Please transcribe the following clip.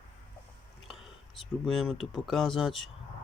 Spróbujemy tu pokazać.